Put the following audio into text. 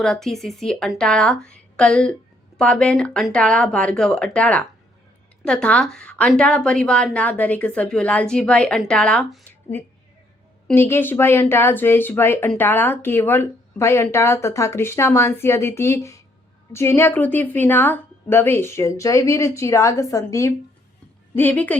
રથી CC Antala, કલ્પાબેન Antala, Bhargav Antala તથા અંટાળા પરિવારના દરેક સભ્યો લાલજીભાઈ અંટાળા, નિગેશભાઈ અંટાળા, જયેશભાઈ અંટાળા, કેવલભાઈ અંટાળા તથા કૃષ્ણા, માનસી, અદિતિ, જેન્યાકૃતિ, ફીના, દવેશ, જયવીર, ચિરાગ, સંદીપ, દેવિક.